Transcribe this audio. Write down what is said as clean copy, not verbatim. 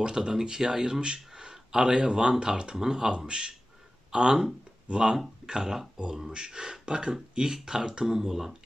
Ortadan ikiye ayırmış. Araya Van tartımını almış. An, Van, kara olmuş. Bakın ilk tartımım olan.